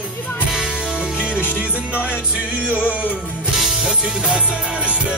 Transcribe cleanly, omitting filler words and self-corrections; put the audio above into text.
Und geh durch diese neue Tür. Es geht raus an alle.